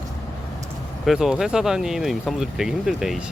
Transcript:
그래서 회사 다니는 임산부들이 되게 힘들대, 이.